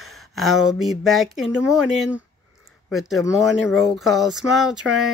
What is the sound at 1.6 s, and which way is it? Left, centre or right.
Speech, centre.